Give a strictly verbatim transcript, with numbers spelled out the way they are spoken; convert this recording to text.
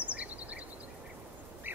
(no speech)